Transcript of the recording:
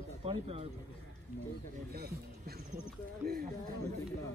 پانی پیا۔